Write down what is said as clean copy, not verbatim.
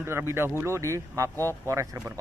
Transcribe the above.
Terlebih dahulu di Mako Polres Cirebon.